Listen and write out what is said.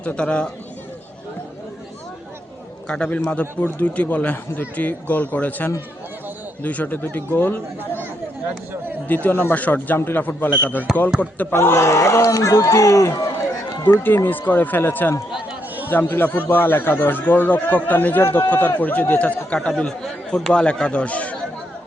তো তারা কাটাবিল মাধবপুর দুইটি বলে দুটি গোল করেছেন, দুই শটে দুটি গোল। দ্বিতীয় নম্বর শট জামটিলা ফুটবল একাদশ গোল করতে পারলে এবং দুটি মিস করে ফেলেছেন জামটিলা ফুটবল একাদশ। গোলরক্ষক তার নিজের দক্ষতার পরিচয় দিয়েছে আজকে কাটাবিল ফুটবল একাদশ।